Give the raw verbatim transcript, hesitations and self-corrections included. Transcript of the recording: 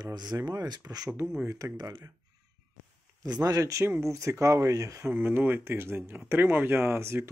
Займаюсь, про що думаю і так далі. Значить, чим був цікавий минулий тиждень? Отримав я з YouTube.